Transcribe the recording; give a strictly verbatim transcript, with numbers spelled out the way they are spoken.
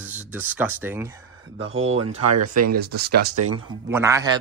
Disgusting. The whole entire thing is disgusting. When I had